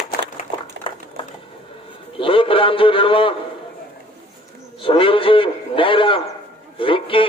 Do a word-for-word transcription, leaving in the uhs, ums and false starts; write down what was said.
लेख राम जी रणवा, सुनील जी नेहरा, विक्की।